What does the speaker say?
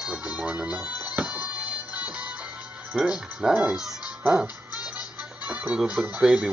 That'll be more than enough. Yeah, nice, huh? Put a little bit of baby